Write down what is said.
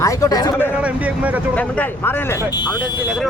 ആയിക്കോട്ടെ. MDMA കച്ചവടം. മിണ്ടായി, മാറിയല്ലേ? അവിടെ ലഹരി.